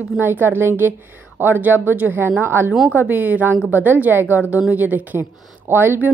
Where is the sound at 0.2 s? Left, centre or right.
Right.